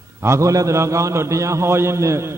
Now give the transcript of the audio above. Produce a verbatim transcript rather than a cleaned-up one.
အခုလည်းတော်ကောင်းတို့တရားဟောရင်းနဲ့။